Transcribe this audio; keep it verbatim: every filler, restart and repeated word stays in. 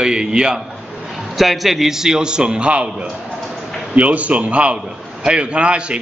也一样，在这题是有损耗的，有损耗的。还有看他写。